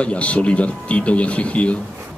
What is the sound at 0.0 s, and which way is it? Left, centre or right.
Speech, left.